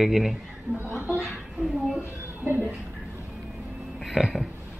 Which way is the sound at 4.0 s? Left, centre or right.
Centre.